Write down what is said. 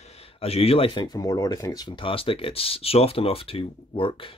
As usual, I think from Warlord, I think it's fantastic. It's soft enough to work.